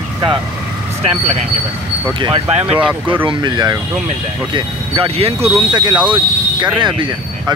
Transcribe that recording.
का स्टैंप लगाएंगे बस। ओके, और बायोमेट्रिक तो आपको रूम मिल जाएगा। रूम मिल जाएगा। ओके, गार्जियन को रूम तक अलाउ कर रहे हैं अभी?